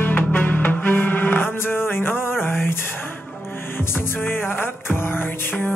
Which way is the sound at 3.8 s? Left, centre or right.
Left.